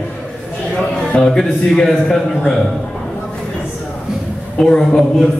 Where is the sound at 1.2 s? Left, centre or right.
Centre.